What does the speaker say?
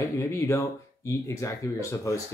Maybe you don't eat exactly what you're supposed to.